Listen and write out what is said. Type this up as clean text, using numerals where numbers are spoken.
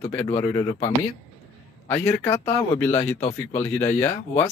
Edward Widodo pamit. Akhir kata, wabillahi taufiq wal hidayah.